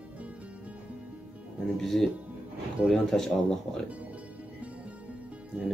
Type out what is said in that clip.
Yəni bizi qoruyan tək Allah var idi. Yəni.